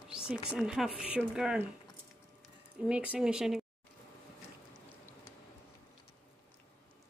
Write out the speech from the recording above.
6.5 sugar. I-mix ni siya.